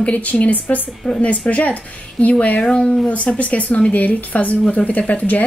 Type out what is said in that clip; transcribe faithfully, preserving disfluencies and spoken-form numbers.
Que ele tinha nesse, nesse projeto. E o Aaron, eu sempre esqueço o nome dele, que faz o ator que interpreta o Jesse.